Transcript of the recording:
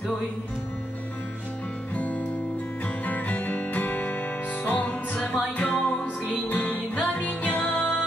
Солнце мое, взгляни на меня.